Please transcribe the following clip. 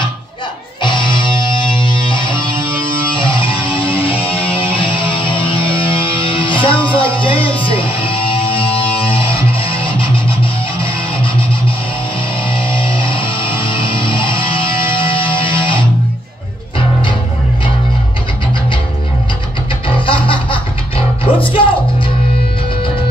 Yeah. Sounds like dancing. Let's go!